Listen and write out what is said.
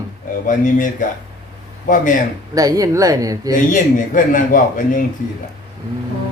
เออวันนิมิตก็ว่าแม่น ได้ยินเลยนี่ ได้ยินนี่เพิ่นนั่งเว้ากันอยู่จังซี่ล่ะ อื